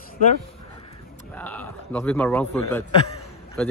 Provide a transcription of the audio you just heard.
there? Not with my wrong foot, but.